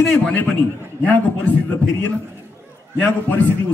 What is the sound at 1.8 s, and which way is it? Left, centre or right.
A man's voice, centre.